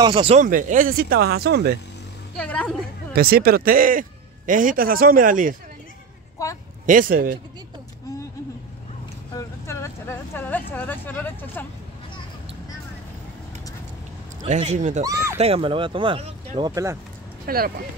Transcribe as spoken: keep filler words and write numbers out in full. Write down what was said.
Sazón, ve. Ese sí estaba sazón, ve. Qué grande. Pues sí, pero usted. Ese sí está sazón, mira, Liz. ¿Cuál? Ese, ve. Chiquitito. Ese sí, me to... Téngame, lo voy a tomar. Lo voy a pelar. Pelalo, pues.